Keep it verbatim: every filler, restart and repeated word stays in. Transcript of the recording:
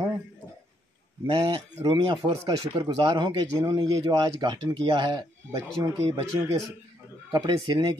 मैं रोमिया फोर्स का शुक्रगुजार हूँ कि जिन्होंने ये जो आज उद्घाटन किया है बच्चियों की बच्चियों के कपड़े सिलने।